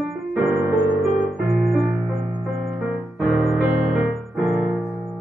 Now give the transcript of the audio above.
(no speech)